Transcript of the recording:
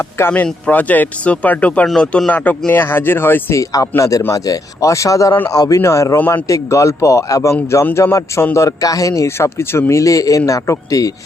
Upcoming project super duper নতুন নাটক নিয়ে হাজির হয়েছি আপনাদের মাঝে। অসাধারণ অভিনয়, রোমান্টিক গল্প এবং জমজমাট সুন্দর কাহিনী সবকিছু মিলিয়ে এই নাটকটি।